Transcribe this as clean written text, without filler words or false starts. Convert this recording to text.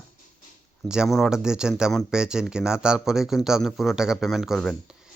যেমন অর্ডার দিয়েছেন তেমন পেয়েছেন কিনা, তারপরে কিন্তু আপনি পুরো টাকা পেমেন্ট করবেন।